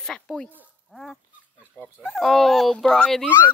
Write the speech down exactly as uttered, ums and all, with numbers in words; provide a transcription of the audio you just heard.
Fat boy. Nice pups, eh? Oh, Brian, these are